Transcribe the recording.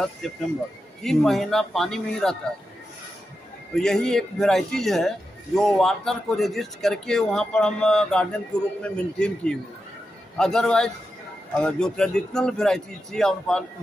सितंबर 3 महीना पानी में ही रहता है। तो यही एक वेराइटीज है जो वाटर को रेजिस्ट करके वहाँ पर हम गार्डन के रूप में मेंटेन किए हुए हैं। अदरवाइज जो ट्रेडिशनल वेराइटीज थी और।